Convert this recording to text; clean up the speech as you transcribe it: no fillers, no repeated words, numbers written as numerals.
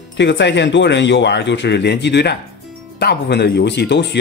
这个在线多人游玩就是联机对战，大部分的游戏都需。